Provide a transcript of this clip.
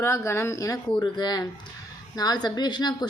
கணம் என கூறுக. நாலு சப்டிவிஷனாக.